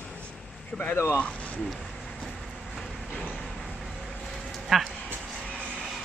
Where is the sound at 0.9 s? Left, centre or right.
Left.